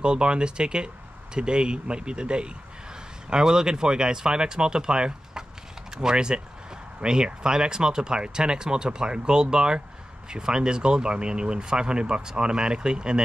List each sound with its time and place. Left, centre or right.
0.0 s speech: right